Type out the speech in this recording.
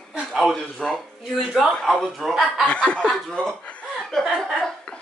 I was just drunk. You was drunk? I was drunk. I was drunk.